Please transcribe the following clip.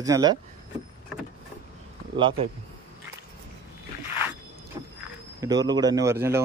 Original lock అయిపోయింది. ఈ డోర్లు కూడా అన్ని ఒరిజినల్.